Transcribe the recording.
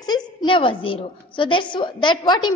Is never 0. So that what.